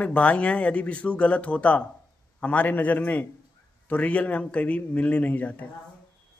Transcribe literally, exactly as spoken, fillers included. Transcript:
एक भाई हैं, यदि विशु गलत होता हमारे नज़र में तो रियल में हम कभी मिलने नहीं जाते।